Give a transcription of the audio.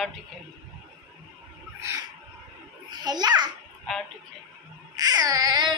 ଆଉ ଟିକେ। ହେଲା। ଆଉ ଟିକେ।